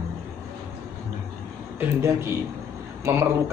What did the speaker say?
kehendaki, memerlukan.